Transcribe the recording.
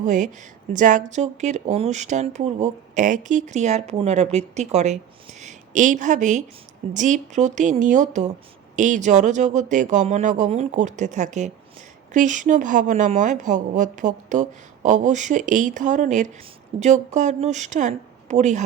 হয়ে যাগযজ্ঞের অনুষ্ঠানপূর্বক একই ক্রিয়ার পুনরাবৃত্তি করে। এইভাবেই জীব প্রতিনিয়ত এই জড়জগতে গমনাগমন করতে থাকে। কৃষ্ণ ভাবনাময় ভগবত ভক্ত অবশ্য এই ধরনের যজ্ঞানুষ্ঠান পরিহার।